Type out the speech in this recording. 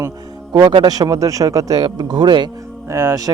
কুয়াকাটা সমুদ্র সৈকতে ঘুরে।